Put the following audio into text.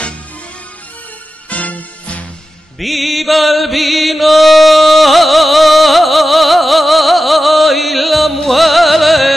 Viva el vino y la mujer.